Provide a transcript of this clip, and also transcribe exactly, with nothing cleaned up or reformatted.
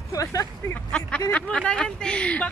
Wala. Delete mo na yan, te.